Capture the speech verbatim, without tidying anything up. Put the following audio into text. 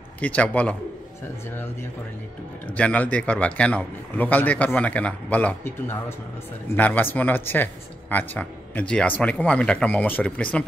কি চাও বলো? স্যার, জেনারেল দিয়ে করাইলে একটু বেটার। জেনারেল দিয়ে করবা কেন? লোকাল দিয়ে করবা না কেন বলো? একটু nervous nervous sir. Nervous মনে হচ্ছে? আচ্ছা জি, আসসালামু আলাইকুম, আমি ডাক্তার মোহাম্মদ শরীফুল ইসলাম।